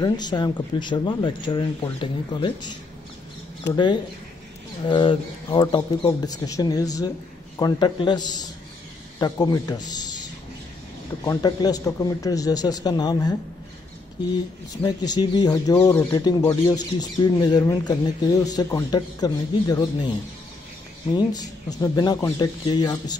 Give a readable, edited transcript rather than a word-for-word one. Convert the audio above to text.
Students, I am Kapil Sharma, lecturer in Polytechnic College. Today our topic of discussion is contactless tachometers. तो contactless tachometers जैसा इसका नाम है कि इसमें किसी भी जो रोटेटिंग बॉडी है उसकी स्पीड मेजरमेंट करने के लिए उससे कांटेक्ट करने की ज़रूरत नहीं है। मीन्स उसमें बिना कांटेक्ट किए ही आप इस